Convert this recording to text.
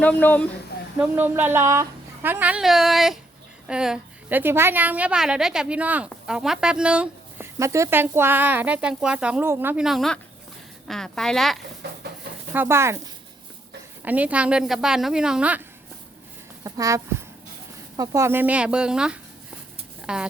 หนุ่มๆหนุ่มๆหล่อๆทั้งนั้นเลย เออเดี๋ยวสิพายางเมียบ้านเราได้จ้ะพี่น้อง ออกมาแป๊บนึง มาซื้อแตงกวาได้แตงกวาสองลูกเนาะพี่น้องเนาะ ไปแล้ว เข้าบ้าน อันนี้ทางเดินกลับบ้านเนาะพี่น้องเนาะ พา พ่อพ่อแม่แม่เบิงเนาะ